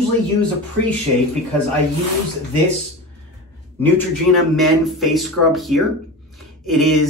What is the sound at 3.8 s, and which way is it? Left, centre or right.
Speech, centre.